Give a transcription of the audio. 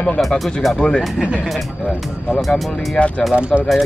Mau nggak bagus juga boleh. Nah, kalau kamu lihat jalan tol kayak